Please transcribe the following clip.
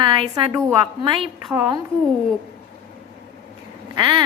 ายสะดวกไม่ท้องผูก